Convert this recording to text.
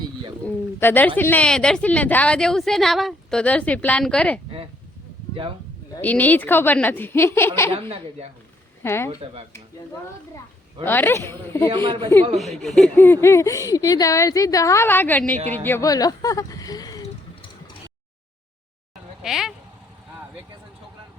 તો દર્શીલને જવા દેવું છે ને આવા, તો દર્શીલ પ્લાન કરે. હે, જાઉં. એને ઈ જ ખબર નથી. આપણે જામનગર જાઉં. હે? વોટર પાર્કમાં. અરે. એ અમારે પાસે ફોલો થઈ ગયો. એ તો હવે સીધો હાવ આગળ નીકળી ગયો, બોલો. હે. હા, વેકેશન છોકરાને.